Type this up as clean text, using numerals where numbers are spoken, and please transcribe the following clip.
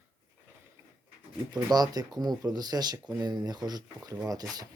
І продати, кому продасиш, як вони не хочуть покриватися.